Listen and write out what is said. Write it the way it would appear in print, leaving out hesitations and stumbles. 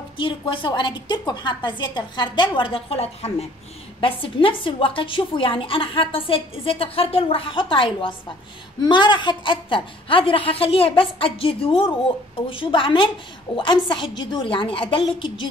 كتير كويسة. وأنا قلت لكم حاطه زيت الخردل وارد ادخل اتحمم، بس بنفس الوقت شوفوا يعني أنا حاطه زيت الخردل وراح أحط هاي الوصفة، ما راح اتاثر. هذه راح أخليها بس على الجذور، وشو بعمل؟ وامسح الجذور، يعني أدلك الجذور.